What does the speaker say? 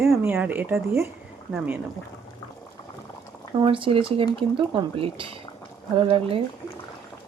আমি আর এটা দিয়ে নামিয়ে নেব। আমার চিলি চিকেন কিন্তু কমপ্লিট। ভালো লাগলে।